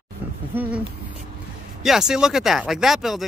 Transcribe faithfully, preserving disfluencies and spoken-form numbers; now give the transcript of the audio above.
Yeah, see, look at that. Like that building.